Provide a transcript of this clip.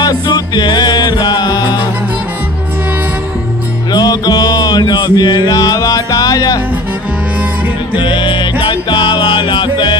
Su tierra. Lo conocí en la batalla, te cantaba la fe.